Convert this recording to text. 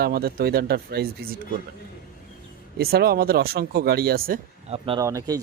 আমাদের তৌহিদ enterprise visit করবেন। এছাড়াও আমাদের অসংখ্য গাড়ি আছে, আপনারা অনেকেই।